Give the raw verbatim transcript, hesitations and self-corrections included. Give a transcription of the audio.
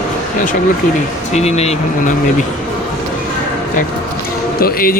এখানে সবগুলো two D, three D নেই এখানে মনে হয় মেবি। এক তো এই।